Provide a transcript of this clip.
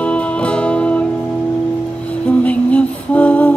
明日花。